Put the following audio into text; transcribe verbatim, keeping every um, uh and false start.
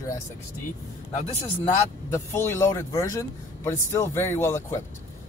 S X T. Now this is not the fully loaded version, but it's still very well equipped.